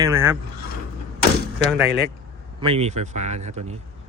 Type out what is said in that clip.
นะครับ เครื่องไดเรกไม่มีไฟฟ้านะฮะตัวนี้